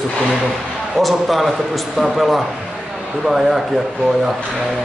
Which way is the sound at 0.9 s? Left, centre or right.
Centre.